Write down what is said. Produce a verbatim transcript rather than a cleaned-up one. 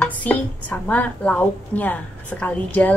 Nasi sama lauknya sekali jalan.